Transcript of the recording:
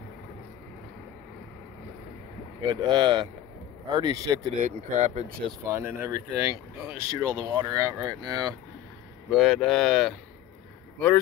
But I already shifted it and crap, it's just fine and everything. I'm gonna shoot all the water out right now. But motor's